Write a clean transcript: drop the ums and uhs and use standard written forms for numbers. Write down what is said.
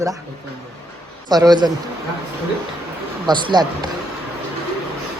सर्वजण बसल्यात.